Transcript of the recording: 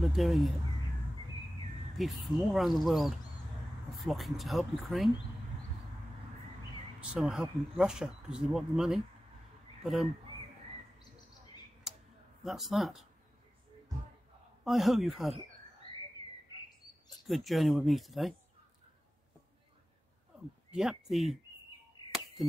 Are doing it. People from all around the world are flocking to help Ukraine. Some are helping Russia because they want the money. But that's that. I hope you've had a good journey with me today. Yep, the